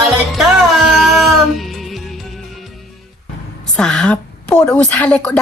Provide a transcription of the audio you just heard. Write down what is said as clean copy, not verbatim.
Assalamualaikum. Sapo dok usah lekok.